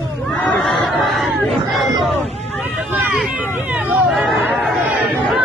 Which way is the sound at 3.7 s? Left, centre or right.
Right.